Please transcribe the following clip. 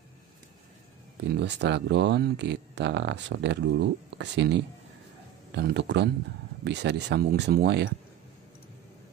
Pin 2 setelah ground kita solder dulu ke sini. Dan untuk ground bisa disambung semua ya.